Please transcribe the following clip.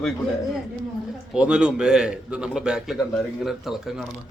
പോയിക്കൂടെ? പോകുന്നതിന് മുമ്പേ ഇത് നമ്മളെ ബാക്കിൽ കണ്ടാലും ഇങ്ങനെ തിളക്കം കാണുന്ന.